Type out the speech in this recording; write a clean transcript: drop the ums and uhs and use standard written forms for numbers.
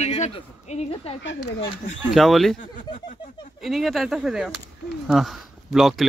इन्हीं का तैरता फिरेगा। क्या बोली? इन्हीं का तैरता फिरेगा। हाँ, ब्लॉग के लिए।